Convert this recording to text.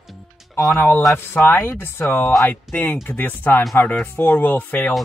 On our left side, so I think this time hardware 4 will fail.